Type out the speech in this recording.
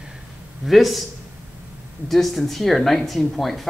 This distance here, 19.5,